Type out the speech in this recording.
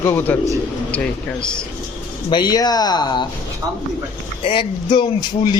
কবুতর। ঠিক আছে ভাইয়া, একদম ফুল।